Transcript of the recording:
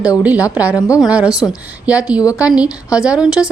दौडीला प्रारंभ होणार असून यात युवकांनी हजारोंच्या.